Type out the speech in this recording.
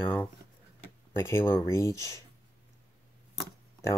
Like Halo Reach. That